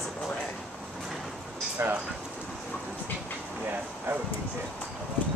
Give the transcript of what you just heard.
Air. Oh. Yeah, I would be too. I love it.